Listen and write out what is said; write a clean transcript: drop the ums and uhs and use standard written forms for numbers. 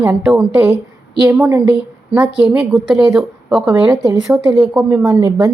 అంటూ ఉంటే, ఏమోనండి నాకేమీ గుర్తులేదు, ఒకవేళ తెలుసో తెలియకో మిమ్మల్ని ఇబ్బంది.